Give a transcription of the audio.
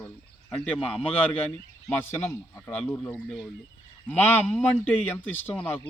అంటే మా అమ్మగారు కానీ, మా సినమ్మ అక్కడ అల్లూరులో ఉండేవాళ్ళు. మా అమ్మ అంటే ఎంత ఇష్టం నాకు.